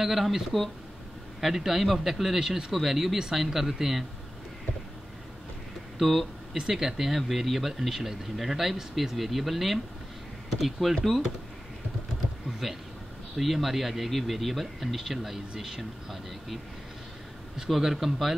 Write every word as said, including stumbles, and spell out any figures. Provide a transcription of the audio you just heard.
अगर हम इसको at the time of declaration इसको वैल्यू भी असाइन कर देते हैं तो इसे कहते हैं variable initialization। Data type space variable name equal to value। तो ये हमारी आ जाएगी वेरिएबल इनिशियलाइजेशन आ जाएगी। इसको अगर कंपाइल।